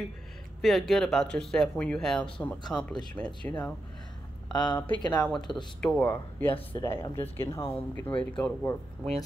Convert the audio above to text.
Feel good about yourself when you have some accomplishments, you know. Pink and I went to the store yesterday. I'm just getting home, getting ready to go to work Wednesday.